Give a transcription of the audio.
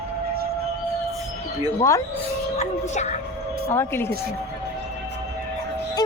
বল, আবার কি লিখেছে?